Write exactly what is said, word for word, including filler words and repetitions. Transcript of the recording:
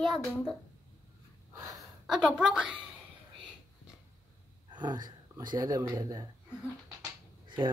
Ya, ageng tuh. Oh, coplok. Ah, masih ada, masih ada. Siap.